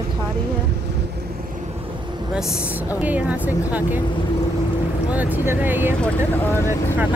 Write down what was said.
खा रही है बस। अब ये यहाँ से खा के बहुत अच्छी जगह है ये होटल और खाना।